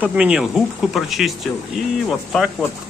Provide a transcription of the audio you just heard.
Подменил губку, прочистил. И вот так вот.